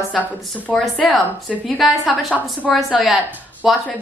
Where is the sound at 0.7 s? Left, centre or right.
Centre.